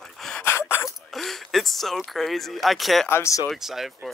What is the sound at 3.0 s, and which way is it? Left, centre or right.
Speech, left.